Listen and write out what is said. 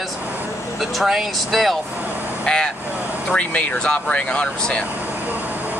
The Trane Stealth at 3 meters, operating 100%.